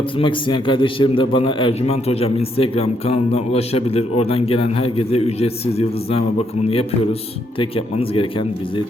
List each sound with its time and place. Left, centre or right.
0.2 s a man's voice: left
7.6 s a man's voice: left